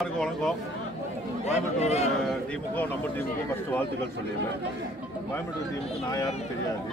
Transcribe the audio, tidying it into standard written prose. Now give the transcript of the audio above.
எல்லாருக்கும் வணக்கம். கோயம்புத்தூர் டீமுக்கும் நம்ம டீமுக்கும் ஃபஸ்ட்டு வாழ்த்துக்கள் சொல்லிடுறேன். கோயம்புத்தூர் டீமுக்கு நான் யாருன்னு தெரியாது.